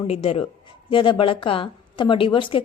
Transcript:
ಕೊಂಡಿದ್ದರು. ಇದಾದ ಬಳಿಕ ತಮ್ಮ ಡಿವೋರ್ಸ್ಗೆ.